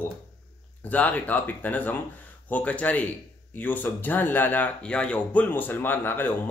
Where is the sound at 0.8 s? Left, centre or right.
Centre.